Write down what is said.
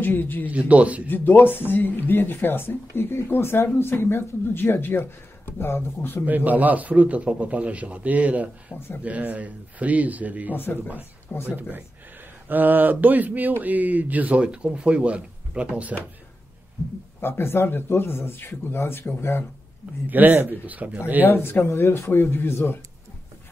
De doce. De doces e linha de festa. E conserve no segmento do dia a dia do consumidor. Embalar as frutas para botar na geladeira, freezer e tudo mais. Com certeza. Muito bem. 2018, como foi o ano para a Conserve? Apesar de todas as dificuldades que houveram. Greve dos caminhoneiros. A greve dos caminhoneiros foi o divisor.